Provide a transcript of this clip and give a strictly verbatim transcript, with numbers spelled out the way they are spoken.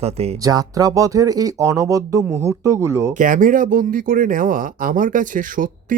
যাত্রাপথের এই অনবদ্য মুহূর্তগুলো ক্যামেরা বন্দি করে নেওয়া আমার কাছে সত্যি।